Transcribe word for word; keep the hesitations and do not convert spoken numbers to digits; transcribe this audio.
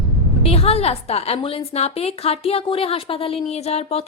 বেহাল রাস্তা, অ্যাম্বুলেন্স না পেয়ে খাটিয়া করে হাসপাতালে নিয়ে যাওয়ার পথে।